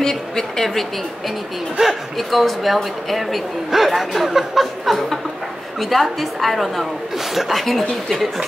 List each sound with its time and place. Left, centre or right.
0.0 s a woman's voice: centre
1.8 s speech: right
2.1 s a woman's voice: centre